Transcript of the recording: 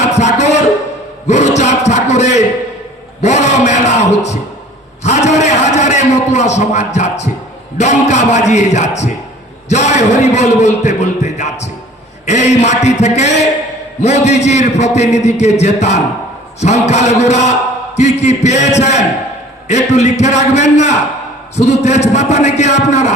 ঠাকুর, গুরুচাঁদ ঠাকুরের বড় মেলা হচ্ছে, হাজারে হাজারে মতুয়া সমাজ যাচ্ছে, ডঙ্কা বাজিয়ে যাচ্ছে, জয় হরিবল বলতে বলতে যাচ্ছে। এই মাটি থেকে মোদিজির প্রতিনিধিকে জেতান। সংখ্যালঘুরা কি কি পেয়েছেন একটু লিখে রাখবেন না? শুধু তেজপাতা নাকি আপনারা?